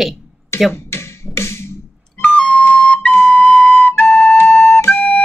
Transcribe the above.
Jom.